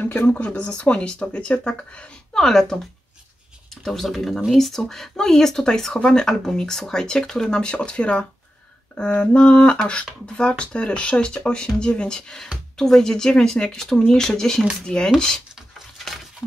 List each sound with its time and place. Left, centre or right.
0.0 s speech: left
0.3 s speech: left
2.3 s speech: centre
3.8 s speech: centre